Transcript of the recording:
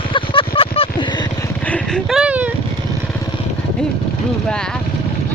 Buah.